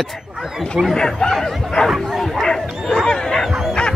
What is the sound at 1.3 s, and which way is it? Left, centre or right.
Bow-wow, centre.